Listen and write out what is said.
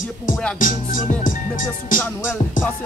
Gen pou wè ak grenn sonnen, mete sou kanwèl, pase.